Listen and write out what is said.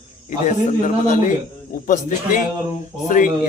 ಇದೇ ಸಂದರ್ಭದಲ್ಲಿ ಉಪಸ್ಥಿತಿ ಶ್ರೀ.